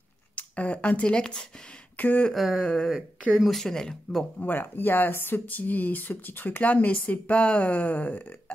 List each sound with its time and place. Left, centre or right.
0.4 s speech: centre
2.0 s speech: left
2.3 s speech: centre
2.6 s speech: centre
4.4 s speech: left